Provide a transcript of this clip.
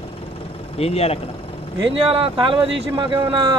ఏం చేయాలి అక్కడ? ఏం చేయాలా? కాలువ తీసి మాకేమైనా.